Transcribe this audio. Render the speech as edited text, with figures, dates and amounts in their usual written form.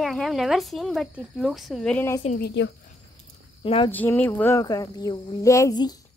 I have never seen, but it looks very nice in video. Now Jimmy, work up, you lazy.